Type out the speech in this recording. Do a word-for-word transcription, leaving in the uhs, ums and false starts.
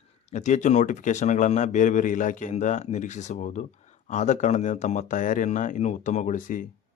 ಅತಿ ಹೆಚ್ಚು ನೋಟಿಫಿಕೇಷನ್ಗಳನ್ನು ಬೇರೆ ಬೇರೆ ಇಲಾಖೆಯಿಂದ ನಿರೀಕ್ಷಿಸಬಹುದು. ಆದ ಕಾರಣದಿಂದ ತಮ್ಮ ತಯಾರಿಯನ್ನು ಇನ್ನೂ ಉತ್ತಮಗೊಳಿಸಿ.